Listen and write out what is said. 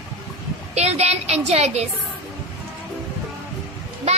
Till then, enjoy this. Bye.